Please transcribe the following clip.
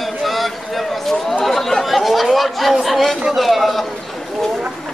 Так, хлеб насущный. О, чувствуется, да.